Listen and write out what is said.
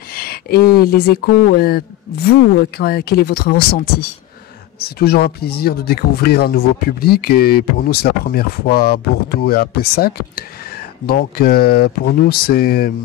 Et les échos, vous, quel est votre ressenti? C'est toujours un plaisir de découvrir un nouveau public et pour nous c'est la première fois à Bordeaux et à Pessac. Donc pour nous c'est